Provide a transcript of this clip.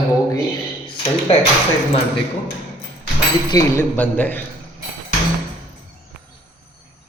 ಹೋಗಿ ಸ್ವಲ್ಪ ಎಕ್ಸಸೈಸ್ ಮಾಡಬೇಕು, ಅದಕ್ಕೆ ಇಲ್ಲಿಗೆ ಬಂದೆ.